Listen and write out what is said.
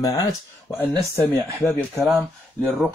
وأن نستمع أحبابي الكرام للرقية.